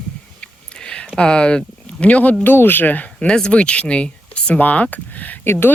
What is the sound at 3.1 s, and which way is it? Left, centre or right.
Speech, centre.